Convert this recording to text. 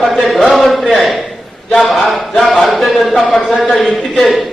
ते गृहमंत्री आहे, ज्या भारतीय जनता पक्षाच्या युतीचे.